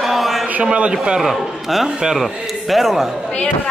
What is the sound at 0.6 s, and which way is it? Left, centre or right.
Speech, right.